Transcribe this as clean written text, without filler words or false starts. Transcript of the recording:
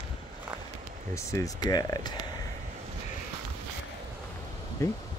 This is good.